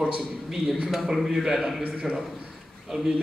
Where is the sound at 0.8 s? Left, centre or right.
Centre.